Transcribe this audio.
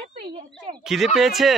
খিদে পেয়েছে?